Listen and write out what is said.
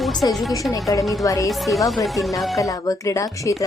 Sports education अकॅडमीद्वारे सेवाव्रतींना कला व क्रीडा क्षेत्रात.